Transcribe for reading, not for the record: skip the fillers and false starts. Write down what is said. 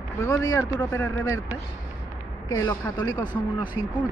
Luego di Arturo Pérez Reverte que los católicos son unos incultos.